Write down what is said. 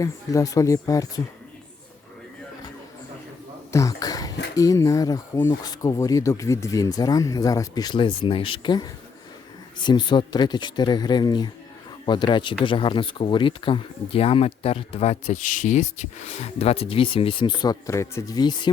Для солі і перцю. Так, і на рахунок сковорідок від Віндзора. Зараз пішли знижки. 734 гривні. От, речі, дуже гарна сковорідка. Діаметр 26, 28 838.